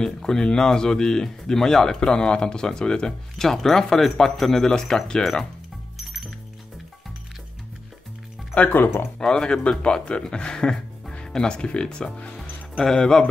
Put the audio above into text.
Con il naso di maiale, però non ha tanto senso, vedete? Già, proviamo a fare il pattern della scacchiera. Eccolo qua, guardate che bel pattern. È una schifezza. Vabbè.